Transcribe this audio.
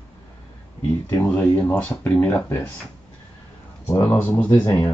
E temos aí a nossa primeira peça. Agora nós vamos desenhar.